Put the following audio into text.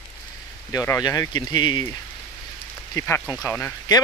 เดี๋ยวเราจะให้ไปกินที่พักของเขานะเก็บ